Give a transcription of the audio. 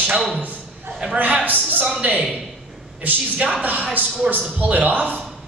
Chelwith. And perhaps someday, if she's got the high scores to pull it off,